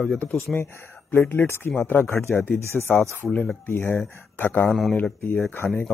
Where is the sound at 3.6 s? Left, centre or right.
Left.